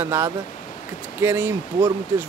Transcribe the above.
Nada que te querem impor muitas